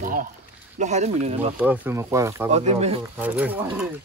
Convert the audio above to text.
လၢဟဲတမံၤန့ၣ် သုမ့ၢ်ကွၢ်သး